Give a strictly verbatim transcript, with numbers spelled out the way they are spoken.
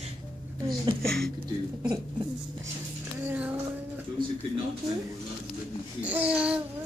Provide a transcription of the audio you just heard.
There's nothing we could do. Those who could not bend were allowed to live in peace.